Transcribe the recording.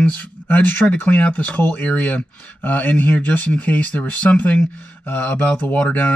And I just tried to clean out this whole area in here just in case there was something about the water down.